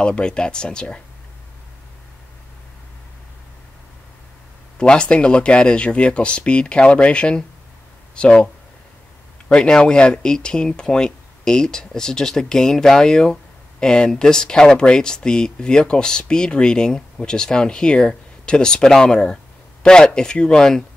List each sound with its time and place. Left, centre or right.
0.0 s speech: centre
4.7 s speech: centre
9.5 s speech: centre